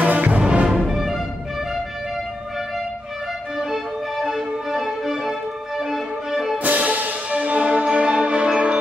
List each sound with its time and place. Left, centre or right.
0.0 s music: right
0.7 s music: centre
3.5 s music: centre
6.6 s music: right